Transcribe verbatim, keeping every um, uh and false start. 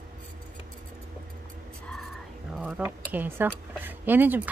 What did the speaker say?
자, 요렇게 해서 얘는 좀.